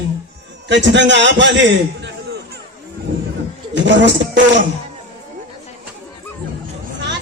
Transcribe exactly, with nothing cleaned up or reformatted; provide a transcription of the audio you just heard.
ఖచ్చితంగా ఆపాలి. ఎవరు వస్తారు?